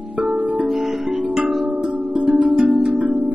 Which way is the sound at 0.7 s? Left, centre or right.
Centre.